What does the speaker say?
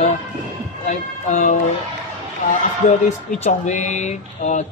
Like after this Lee Chong Wei,